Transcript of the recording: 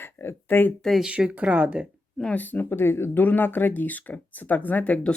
Те, що й краде. Ну, ось, ну, подивіться, дурна крадіжка. Це так, знаєте, як до.